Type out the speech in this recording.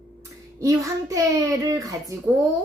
이 황태를 가지고.